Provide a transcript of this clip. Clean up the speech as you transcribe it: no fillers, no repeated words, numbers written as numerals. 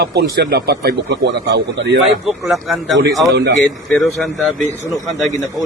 Hapon, sir, dapat 5 o'clock wa na tawo kunta diya. 5 o'clock andang out gid, pero sanda abi, suno kanda ginapauli.